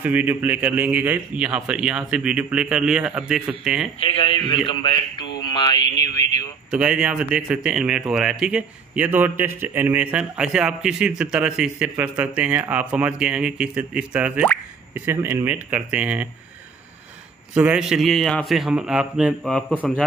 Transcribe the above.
Video play कर लेंगे guys, यहाँ से वीडियो प्ले कर लिया है। अब देख सकते हैं। Hey guys, welcome back to my new video. तो गाइस यहाँ से देख सकते हैं एनिमेट हो रहा है, ठीक है। ये तो है टेक्स्ट एनिमेशन। ऐसे आप किसी तरह से इसे कर सकते हैं, आप समझ गए होंगे किस इस तरह से इसे हम एनिमेट करते हैं। तो गाइस चलिए यहाँ से हम आपको समझा।